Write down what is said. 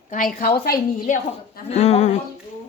ก็ให้เขาใส่หนีแล้วเขาก็